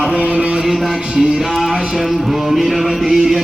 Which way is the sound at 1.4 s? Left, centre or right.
Centre.